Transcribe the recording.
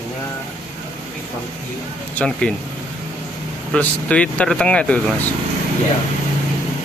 Soundkin. Plus tweeter tengah itu, Mas. Iya.